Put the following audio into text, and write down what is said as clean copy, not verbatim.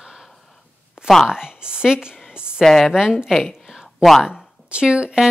5, 6, 7, 8. 1, 2 and.